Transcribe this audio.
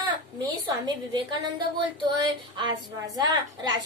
मी स्वामी विवेकानंद बोलतोय. आज माझा.